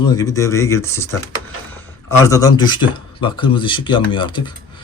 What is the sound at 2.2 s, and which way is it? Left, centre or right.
Speech, centre.